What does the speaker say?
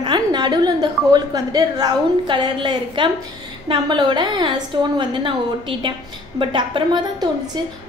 நடுவில் அந்த ஹோலுக்கு வந்துட்டு ரவுண்ட் கலரில் இருக்க நம்மளோட ஸ்டோன் வந்து நான் ஒட்டிட்டேன். பட் அப்புறமா தான் தோணுச்சு,